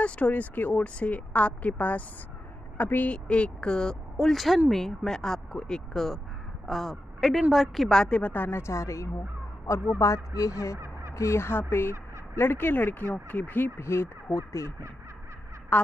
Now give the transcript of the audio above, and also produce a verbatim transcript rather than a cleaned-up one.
Stories की ओर से आपके पास अभी एक उलझन में मैं आपको एक एडिनबर्ग की बातें बताना चाह रही हूँ और वो बात ये है कि यहाँ पे लड़के लड़कियों के भी भेद होते हैं। आप।